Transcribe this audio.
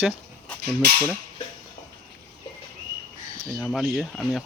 Helmet পরে। এই আমার ইয়ে, আমি।